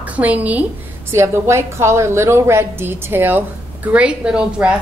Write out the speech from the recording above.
Clingy. So you have the white collar, little red detail, great little dress.